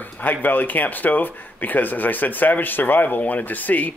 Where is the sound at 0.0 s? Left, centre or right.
Left.